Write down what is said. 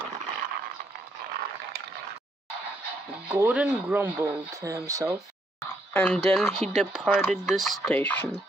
Gordon grumbled to himself, and then he departed the station.